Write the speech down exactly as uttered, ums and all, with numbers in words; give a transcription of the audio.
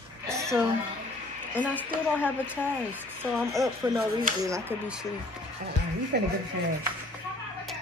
So, and I still don't have a task. So I'm up for no reason. I could be asleep. Uh-uh. You finna get a task.